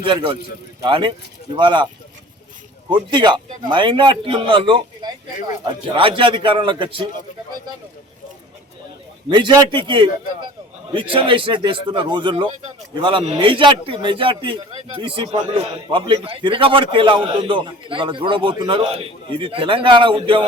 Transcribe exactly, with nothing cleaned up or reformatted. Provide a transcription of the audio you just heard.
జరగవలసింది. కానీ ఇవాళ కొద్దిగా మైనార్టీ ఉన్న వాళ్ళు రాజ్యాధికారంలోకి వచ్చి మెజార్టీకి బిచ్చం వేసినట్టు వేస్తున్న రోజుల్లో ఇవాళ majority majority B C public public తిరగబడితే ఎలా ఉంటుందో ఇవాళ చూడబోతున్నారు. ఇది తెలంగాణ ఉద్యమం.